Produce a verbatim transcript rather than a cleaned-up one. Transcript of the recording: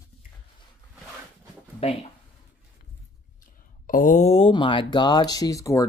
Bam. Oh my God, she's gorgeous.